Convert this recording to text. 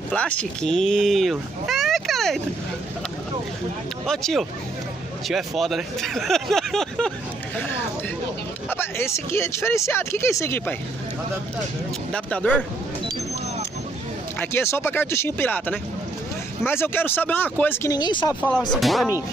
Plastiquinho. É, cara. Ô, tio. Tio é foda, né? Rapaz, esse aqui é diferenciado. O que que é esse aqui, pai? Adaptador. Adaptador? Aqui é só pra cartuchinho pirata, né? Mas eu quero saber uma coisa que ninguém sabe falar isso aqui pra mim.